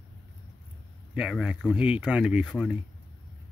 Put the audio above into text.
That raccoon, he ain't trying to be funny.